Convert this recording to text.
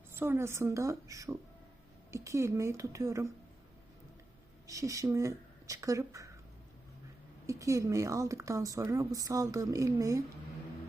Sonrasında şu iki ilmeği tutuyorum. Şişimi çıkarıp iki ilmeği aldıktan sonra bu saldığım ilmeği.